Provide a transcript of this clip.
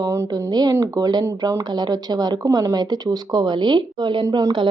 బాగుంటుంది. And golden brown colour వచ్చే వరకు మనమైతే చూసుకోవాలి. Golden brown colour.